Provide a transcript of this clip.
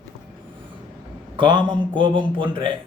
காமம், கோபம் போன்ற